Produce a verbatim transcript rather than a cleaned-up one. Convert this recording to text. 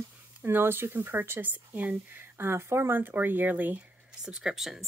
And those you can purchase in uh, four-month or yearly subscriptions.